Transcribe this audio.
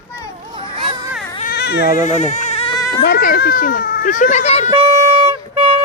धर काय पिशवी, मग पिशवी धर.